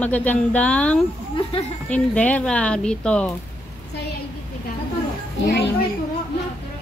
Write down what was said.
Magagandang tindera dito. Sa IIB. Ayan.